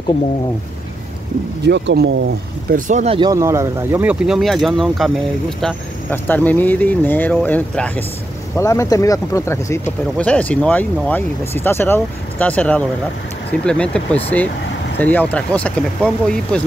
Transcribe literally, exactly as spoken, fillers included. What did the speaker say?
Como yo como persona, yo no, la verdad. Yo, mi opinión mía, yo nunca me gusta gastarme mi dinero en trajes. Solamente me iba a comprar un trajecito, pero pues eh, si no hay, no hay. Si está cerrado, está cerrado, ¿verdad? Simplemente pues eh, sería otra cosa que me pongo y pues.